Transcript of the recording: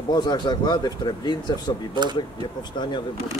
Obozach zagłady, w Treblince, w Sobiborze, gdzie powstania wybuchły.